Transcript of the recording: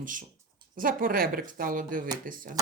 За поребрик стало дивитися.